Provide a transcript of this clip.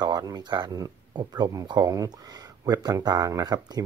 อนมีการอบรมของ เว็บต่างๆนะครับที่